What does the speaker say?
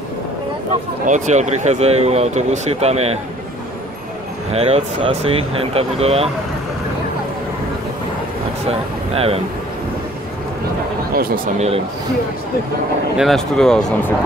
Odtiaľ prichádzajú autobusy, tam je Harrods asi, henta budova. Ak sa, neviem. Možno sa mýlim. Nenaštudoval som si.